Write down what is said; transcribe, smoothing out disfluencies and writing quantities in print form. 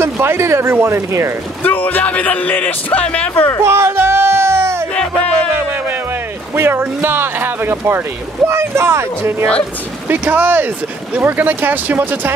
Invited everyone in here. Dude, that'd be the littest time ever! Party! Yeah. Wait. We are not having a party. Why not, Junior? What? Because we're gonna catch too much attention.